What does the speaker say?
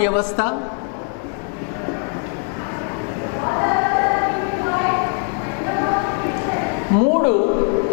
వ్యవస్థ. మూడు.